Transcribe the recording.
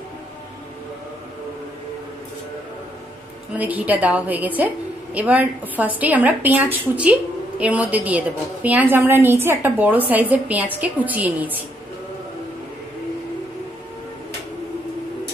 আমাদের ঘিটা দেওয়া হয়ে গেছে। এবার ফার্স্টেই আমরা পেঁয়াজ কুচি এর মধ্যে দিয়ে দেবো। পেঁয়াজ আমরা নিয়েছি একটা বড় সাইজের পেঁয়াজকে কুচিয়ে নিয়েছি।